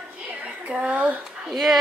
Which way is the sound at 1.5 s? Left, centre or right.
Centre.